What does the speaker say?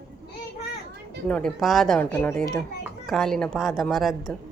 ನೋಡಿ ಪಾದ ಉಂಟು ನೋಡಿ, ಇದು ಕಾಲಿನ ಪಾದ ಮರದ್ದು.